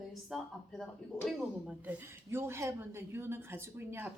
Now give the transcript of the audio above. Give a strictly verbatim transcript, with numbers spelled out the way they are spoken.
되겠어? 앞에다가 이거 의문문만 돼. You have인데 you는 가지고 있냐?